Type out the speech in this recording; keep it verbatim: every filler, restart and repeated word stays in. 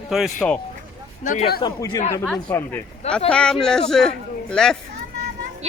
To jest to. Czyli jak tam pójdziemy, to będą pandy. A tam leży lew.